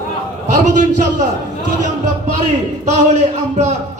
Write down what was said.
পারবো তো ইনশাল্লাহ? যদি আমরা পারি তাহলে আমরা।